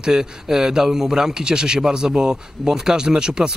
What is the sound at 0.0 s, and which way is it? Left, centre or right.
Speech, centre.